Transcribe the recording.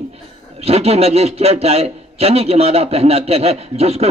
City magistrate आए, चनी की माला पहनाते रहे, जिसको।